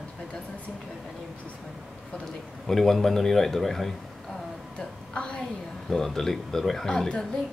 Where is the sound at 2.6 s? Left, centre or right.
Centre.